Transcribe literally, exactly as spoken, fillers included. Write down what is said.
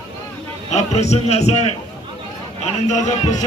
हा प्रसंग असा आहे, आनंदाचा प्रसंग.